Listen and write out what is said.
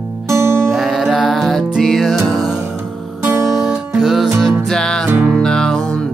Bad idea, 'cause they're down on.